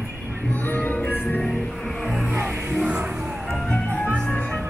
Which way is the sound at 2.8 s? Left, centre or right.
Right.